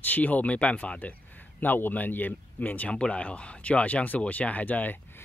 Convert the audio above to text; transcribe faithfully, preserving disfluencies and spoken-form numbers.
气候没办法的，那我们也勉强不来哈。就好像是我现在还在。